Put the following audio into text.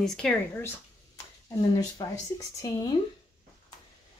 These carriers. And then there's 516.